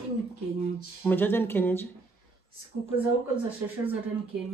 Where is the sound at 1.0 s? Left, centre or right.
Centre.